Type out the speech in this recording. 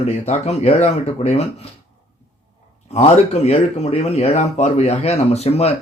தாக்கம் 7ஆம் வீட்டுக்குடையவன் 6க்கும் 7க்கும் உடையவன் 7ஆம் பார்வையாக நம்ம சிம்ம